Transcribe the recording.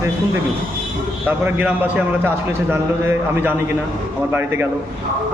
শুনতে পেয়েছি। তারপরে গ্রামবাসী আমার কাছে আসলে, সে জানলো যে আমি জানি কিনা, আমার বাড়িতে গেল।